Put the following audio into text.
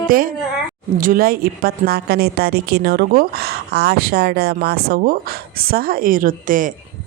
July 24ನೇ ತಾರೀಕಿನವರೆಗೂ ಆಷಾಢ ಮಾಸವೂ ಸಹ ಇರುತ್ತೆ.